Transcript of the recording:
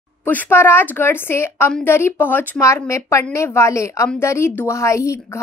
पुष्पराजगढ़ से अमदरी पहुंच मार्ग में पड़ने वाले अमदरी दुहाई।